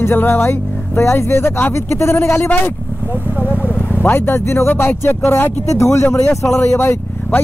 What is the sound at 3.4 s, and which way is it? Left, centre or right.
Speech, right.